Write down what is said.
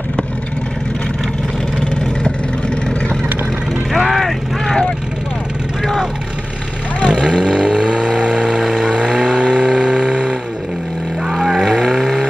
Dělej!